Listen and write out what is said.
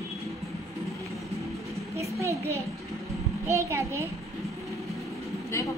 इसमें गे ये क्या गे? देखो।